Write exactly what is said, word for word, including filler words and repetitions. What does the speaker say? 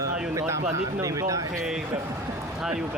ถ้าอยู่น้อยกว่านิดนึงก็โอเคแบบถ้าอยู่